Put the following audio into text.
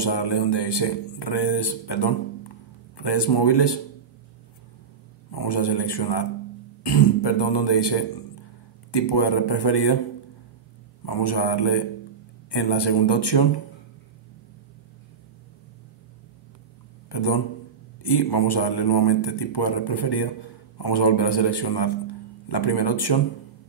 A darle donde dice redes móviles. Vamos a seleccionar, perdón, donde dice tipo de red preferida. Vamos a darle en la segunda opción, perdón, y vamos a darle nuevamente tipo de red preferida. Vamos a volver a seleccionar la primera opción.